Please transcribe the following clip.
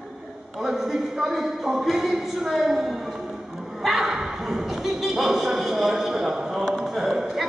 Ale vždyť tady taky nic není. To jsem se teda, no.